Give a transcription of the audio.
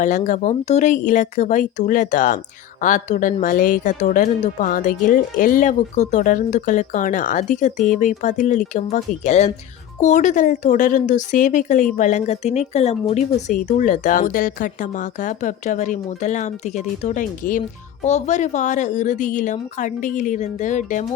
வழங்கவும் துறை இலக்கு வைத்துள்ளது. அத்துடன் மலையக தொடருந்து பாதையில் எல்லவுக்கு தொடருந்துகளுக்கான அதிக தேவை பதிலளிக்கும் வகையில் கூடுதல் தொடருந்து சேவைகளை வழங்க திணைக்களம் முடிவு செய்துள்ளது. முதல் கட்டமாக பிப்ரவரி 1ஆம் தேதி தொடங்கி ஒவ்வொரு வார இறுதியிலும் கண்டியிலிருந்து டெமோ.